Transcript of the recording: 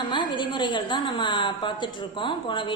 நம்ம விதிமுறைகள் தான் நம்ம பார்த்துட்டு இருக்கோம். போன